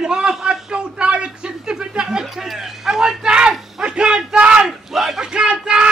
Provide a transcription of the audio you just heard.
Half, I'd go directions, different directions. I won't die! I can't die! What? I can't die!